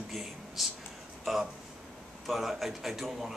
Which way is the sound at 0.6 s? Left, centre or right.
Centre.